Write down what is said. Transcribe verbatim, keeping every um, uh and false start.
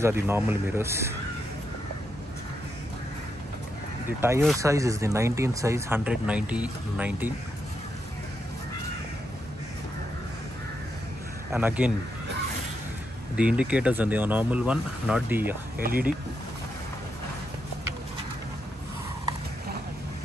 These are the normal mirrors. The tire size is the nineteen size, hundred ninety nineteen. And again, the indicators on the normal one, not the L E D.